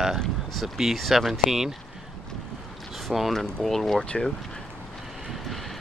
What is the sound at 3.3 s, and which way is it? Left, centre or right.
Speech, centre.